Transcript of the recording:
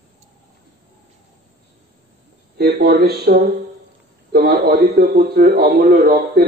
হে পরমেশ্বর, তোমার অদ্বিতীয় পুত্রের অমূল্য রক্তের।